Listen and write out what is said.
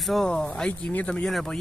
Hay 500 millones de pollitos.